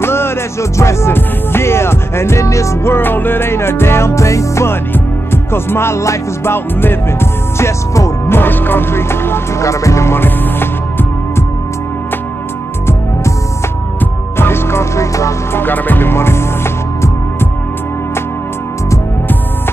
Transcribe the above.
Blood as your dressing, yeah, and in this world it ain't a damn thing funny. 'Cause my life is about living just for the money. This country, you gotta make the money. This country, you gotta make the money.